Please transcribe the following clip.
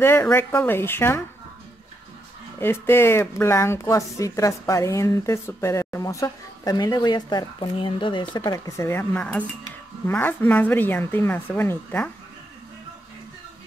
De Recollection. Este blanco así transparente, súper hermoso. También le voy a estar poniendo de ese para que se vea más, más, más brillante y más bonita.